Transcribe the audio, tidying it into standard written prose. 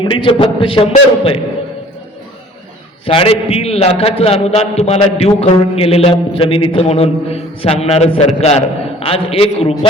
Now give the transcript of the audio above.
कोंबडीचे फक्त 100 रुपये, 3.5 लाखाचं अनुदान तुम्हाला ड्यू करून गेलेल्या जमिनीचं म्हणून सांगणारं सरकार आज 1 रुपया.